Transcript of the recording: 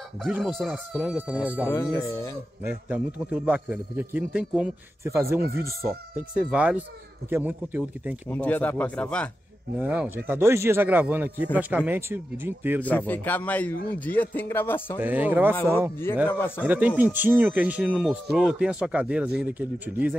Um vídeo mostrando as frangas também, as galinhas, né? Tem muito conteúdo bacana, porque aqui não tem como você fazer um vídeo só. Tem que ser vários, porque é muito conteúdo que tem aqui. Um dia dá pra gravar? Não, a gente tá 2 dias já gravando aqui, praticamente o dia inteiro gravando. Se ficar mais um dia, tem gravação de novo. Tem gravação, outro dia, né? Gravação. Ainda tem pintinho que a gente não mostrou, tem as socadeiras ainda que ele utiliza.